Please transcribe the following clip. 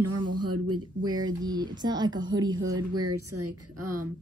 Normal hood with where the, it's not like a hoodie hood where it's like,